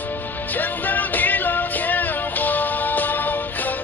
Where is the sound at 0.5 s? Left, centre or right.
Left.